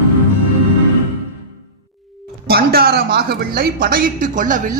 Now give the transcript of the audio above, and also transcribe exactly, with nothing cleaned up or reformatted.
பண்டாரமாகவில்லை, படையிட்டுக் கொள்ளவில்லை.